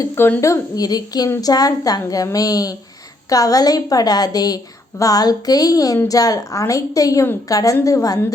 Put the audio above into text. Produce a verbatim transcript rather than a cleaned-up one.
கொண்டும் இருக்கின்றார் தங்கமே. கவலைப்படாதே. வாழ்க்கை என்றால் அனைத்தையும் கடந்து வந்து.